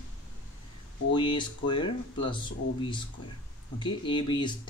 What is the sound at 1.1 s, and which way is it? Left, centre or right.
Speech, centre.